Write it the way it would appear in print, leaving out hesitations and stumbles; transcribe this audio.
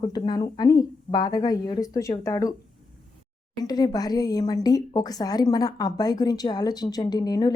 అనుకుంటున్నాను అని బాధగా ఏడుస్తూ చెబుతాడు. వెంటనే భార్య, ఏమండి, ఒకసారి మన అబ్బాయి గురించి ఆలోచించండి. నేను.